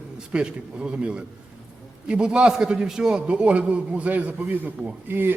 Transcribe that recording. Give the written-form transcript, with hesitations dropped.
Спишки, зрозуміли. І, будь ласка, тоді все, до огляду музею заповіднику. І